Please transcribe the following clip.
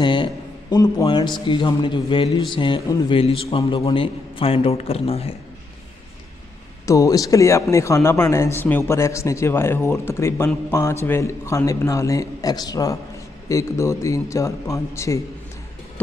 हैं, उन पॉइंट्स की जो हमने जो वैल्यूज़ हैं उन वैल्यूज़ को हम लोगों ने फाइंड आउट करना है। तो इसके लिए आपने खाना बनाना है जिसमें ऊपर एक्स नीचे वाई हो और तकरीबन 5 खाने बना लें एक्स्ट्रा, 1 2 3 4 5 6।